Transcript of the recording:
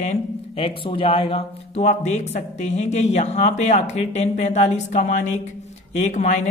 tan x हो जाएगा। तो आप देख सकते हैं कि यहाँ पे आखिर tan 45 का मान 1, 1 माइनस।